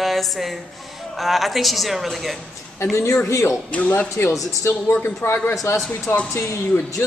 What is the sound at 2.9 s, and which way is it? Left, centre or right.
Speech, left.